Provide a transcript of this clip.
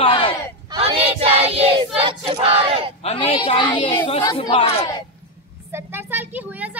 हमें चाहिए स्वच्छ भारत। हमें चाहिए स्वच्छ भारत। 70 साल की हुई।